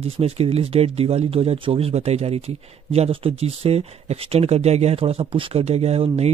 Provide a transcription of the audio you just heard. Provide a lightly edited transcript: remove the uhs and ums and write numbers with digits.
जिसमें इसकी release date Diwali 2024 बताई जा रही थी। जी हाँ दोस्तों, जिसे एक्सटेंड कर दिया गया है, थोड़ा सा पुश कर दिया गया है और नई।